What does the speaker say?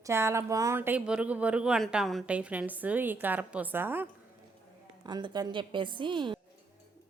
చాలా బాగుంటాయి, బొరుగు బొరుగు అంటూ ఉంటాయి ఫ్రెండ్స్ ఈ కారపూస. అందుకని చెప్పేసి.